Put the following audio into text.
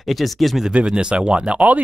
It just gives me the vividness I want. Now, all these